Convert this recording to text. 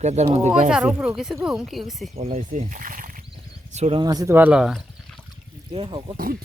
কেদার মধ্যে ও যার উপরেও গেছে গো, কি গেছে। পলাইছে। ছোট মাছই তো ভালো।